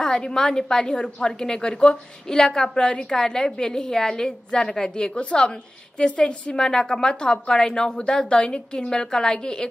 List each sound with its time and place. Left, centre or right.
0.0 s a woman's voice: centre